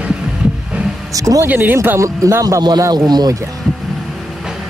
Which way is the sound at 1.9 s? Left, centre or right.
Right.